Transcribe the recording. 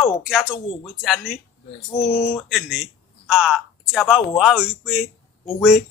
Wò kí a tó wo òwe tí a ní fún èní, tí a bá wò á rí i pé òwe.